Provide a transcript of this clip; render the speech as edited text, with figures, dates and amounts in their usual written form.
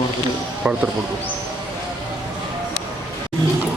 పడతారు పడుతూ.